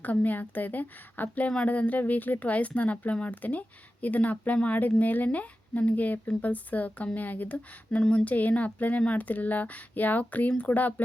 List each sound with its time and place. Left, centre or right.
0.0 s a woman's voice: left